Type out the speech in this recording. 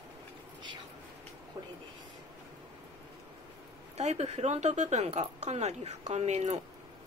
これです。だいぶフロント部分がかなり深めの。